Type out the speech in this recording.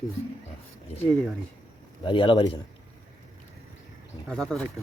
এই যে বাড়ি। বাড়ি আলো বাড়িছে না। যাত্রা।